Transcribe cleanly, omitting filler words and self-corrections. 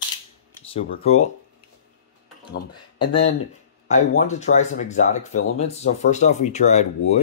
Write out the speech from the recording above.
Super cool. And then I wanted to try some exotic filaments. So first off, we tried wood.